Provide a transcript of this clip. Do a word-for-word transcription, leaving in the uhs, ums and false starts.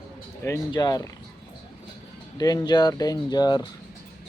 Danger, danger, danger.